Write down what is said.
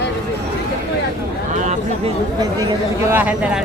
আর আপনি Facebook page দেখে যদি কেউ আসে তাহলে।